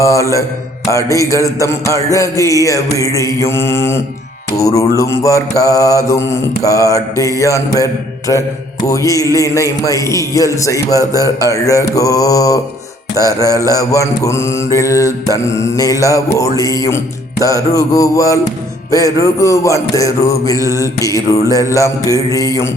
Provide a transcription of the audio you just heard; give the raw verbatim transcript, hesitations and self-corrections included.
அடிகள் தம் அழகிய விழியும் குருளும் வார்காதும் காட்டியான் பெற்ற குயிலினை மையல் செய்வத அழகோ. தரளவான் குன்றில் தன்னிலா ஒளியும் தருகுவாள் பெருகுவான் தெருவில் இருளெல்லாம் கிழியும்.